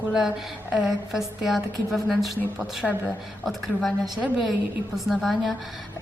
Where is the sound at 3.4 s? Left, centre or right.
Centre.